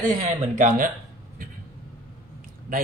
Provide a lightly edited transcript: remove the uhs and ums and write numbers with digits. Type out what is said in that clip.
Thứ hai mình cần á, đây.